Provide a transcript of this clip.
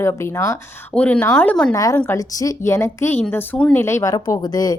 அப்படின்னா, ஒரு 4 மணி நேரம் கழித்து எனக்கு இந்த சூழ்நிலை வரப்போகுது.